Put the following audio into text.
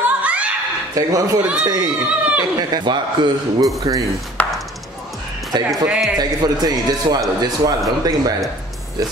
Take one for the team. Vodka whipped cream. Take it for the team. Just swallow. Just swallow. Don't think about it. Just